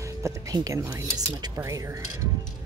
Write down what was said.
But the pink in mine is much brighter.